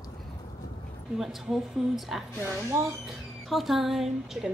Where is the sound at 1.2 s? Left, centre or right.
Centre.